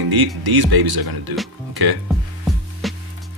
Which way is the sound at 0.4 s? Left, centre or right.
Right.